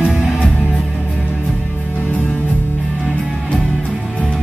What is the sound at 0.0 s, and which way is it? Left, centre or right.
Music, right.